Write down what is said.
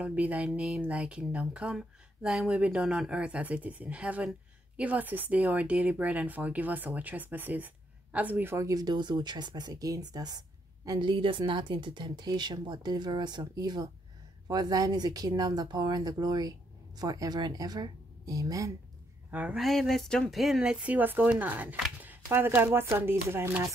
Be thy name, thy kingdom come, thine will be done on earth as it is in heaven. Give us this day our daily bread, and forgive us our trespasses, as we forgive those who trespass against us. And lead us not into temptation, but deliver us from evil. For thine is the kingdom, the power, and the glory, forever and ever. Amen. All right, let's jump in. Let's see what's going on. Father God, what's on these divine masculine?